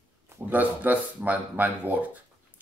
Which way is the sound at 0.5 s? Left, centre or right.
Right.